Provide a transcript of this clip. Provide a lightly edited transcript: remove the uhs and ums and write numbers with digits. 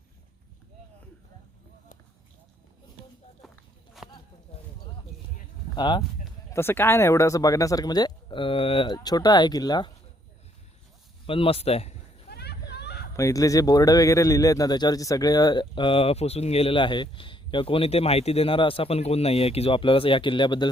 हा, तसं काय नाही एवढं असं बघण्यासारखं, म्हणजे छोटा आहे किल्ला पण मस्त आहे. पण इथले जे बोर्ड वगैरे लिहिले आहेत ना, त्याच्यावरचे सगळे फुसून गेलेलं आहे किंवा कोण इथे माहिती देणारा असा पण कोण नाही आहे की जो आपल्याला या किल्ल्याबद्दल.